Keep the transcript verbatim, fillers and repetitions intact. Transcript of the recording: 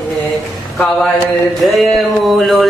කවල්ගය මුලුල්.